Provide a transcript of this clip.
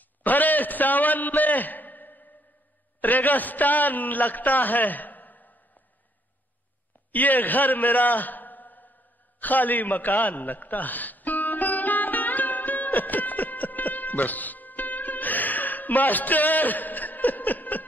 भरे सावन में रेगिस्तान लगता है, ये घर मेरा खाली मकान लगता है। बस। मास्टर।